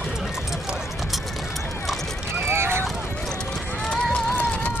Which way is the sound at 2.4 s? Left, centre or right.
Right.